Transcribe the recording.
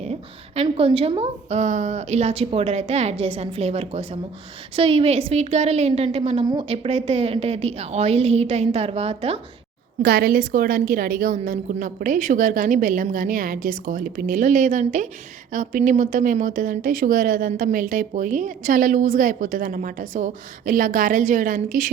And కొంచెము ఇలాచీ powder అయితే add చేశాను ఫ్లేవర్ కోసము. సో ఇవి స్వీట్ గారెలు ఏంటంటే మనము ఎప్పుడైతే అంటే అది ఆయిల్ హీట్ అయిన తర్వాత గారెలు వేసుకోవడానికి రెడీగా ఉందనుకున్నప్పుడే షుగర్ కానీ బెల్లం కానీ యాడ్ చేసుకోవాలి పిండిలో. లేదంటే పిండి మొత్తం ఏమవుతుందంటే షుగర్ అదంతా మెల్ట్ అయిపోయి చాలా లూజ్గా అయిపోతుంది అన్నమాట. సో ఇలా గారెలు చేయడానికి.